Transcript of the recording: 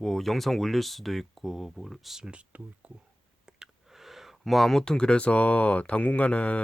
뭐 영상 올릴 수도 있고 뭐 쓸 수도 있고. 뭐 아무튼 그래서 당분간은.